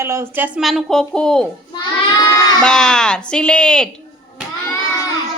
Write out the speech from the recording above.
ચલો, ચશ્માનું ખોખું 12. સિલેટ.